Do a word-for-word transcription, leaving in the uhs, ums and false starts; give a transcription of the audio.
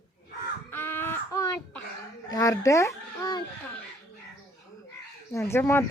யார்கிட்ட? நிஜமா.